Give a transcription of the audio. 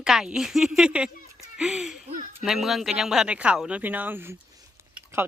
ไก่ ในเมืองก็ยังบ่ทันได้เข้าเนาะพี่น้อง เข้า